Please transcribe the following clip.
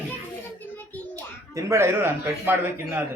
ತಿನ್ಬೇಡ, ಇರು, ನಾನು ಕಟ್ ಮಾಡ್ಬೇಕು ಇನ್ನ ಅದು.